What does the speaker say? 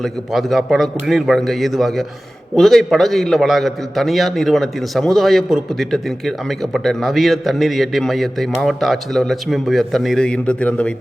பாதுகாப்பான குடிநீர் வழங்க ஏதுவாக உதகை படகு இல்ல வளாகத்தில் தனியார் நிறுவனத்தின் சமுதாய பொறுப்பு திட்டத்தின் கீழ் அமைக்கப்பட்ட நவீன தண்ணீர் ஏடிஎம் மையத்தை மாவட்ட ஆட்சித்தலைவர் லட்சுமி பவ்யா தண்ணீர் இன்று திறந்து வைத்தார்.